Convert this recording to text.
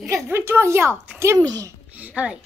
Because Victor yelled, give me it. I'm like,